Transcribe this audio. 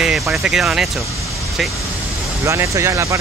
Parece que ya lo han hecho. Sí, lo han hecho ya en la parte.